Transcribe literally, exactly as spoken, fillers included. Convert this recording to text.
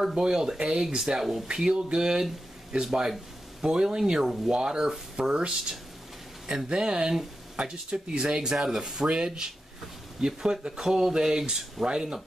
Hard-boiled eggs that will peel good is by boiling your water first, and then I just took these eggs out of the fridge. You put the cold eggs right in the